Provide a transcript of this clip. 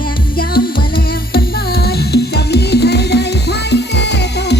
งยามเมื่อแลงเป็นบ้านจะมีใครใดไพ่แน่ต้อง